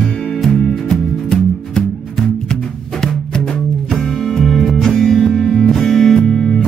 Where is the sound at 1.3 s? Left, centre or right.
Centre.